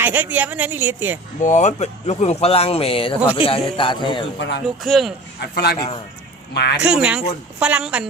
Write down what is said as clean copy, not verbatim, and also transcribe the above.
ไอ้เดียมันนั่นอีหลีเตี๋ย บอมันเป็นลูกครึ่งฝรั่งแหมจะถอดไปยายในตาแท้ ลูกครึ่งฝรั่ง ลูกครึ่ง อันฝรั่งนี่หมา ครึ่งหยังฝรั่งอัน